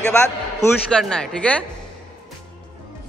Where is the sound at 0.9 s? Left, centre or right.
Centre.